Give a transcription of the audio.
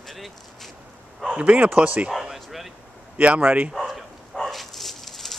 Ready? You're being a pussy. Lance, ready? Yeah, I'm ready. Let's go.